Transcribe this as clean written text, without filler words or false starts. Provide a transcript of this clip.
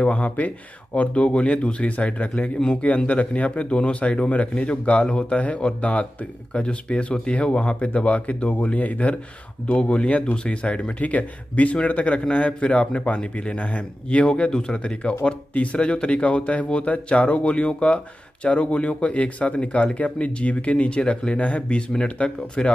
वहाँ पे, और दो गोलियाँ दूसरी साइड रख लें। मुंह के अंदर रखनी है आपने, दोनों साइडों में रखनी है। जो गाल होता है और दांत का जो स्पेस होती है वहाँ पे दबा के दो गोलियाँ इधर, दो गोलियाँ दूसरी साइड में, ठीक है। 20 मिनट तक रखना है, फिर आपने पानी पी लेना है। ये हो गया दूसरा तरीका। और तीसरा जो तरीका होता है वो होता है चारों गोलियों को एक साथ निकाल के अपनी जीभ के नीचे रख लेना है 20 मिनट तक, फिर।